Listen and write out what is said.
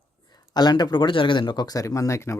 అలాంటప్పుడు కూడా జరగదండి ఒక్కొక్కసారి మందం ఎక్కినప్పుడు.